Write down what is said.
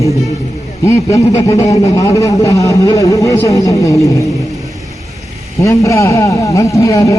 ಈ ಪ್ರತಿಭಟನೆಯನ್ನು ಮಾಡುವಂತಹ ಮೂಲ ಉದ್ದೇಶ ಏನಂತ ಹೇಳಿದರೆ, ಕೇಂದ್ರ ಮಂತ್ರಿಯಾದ.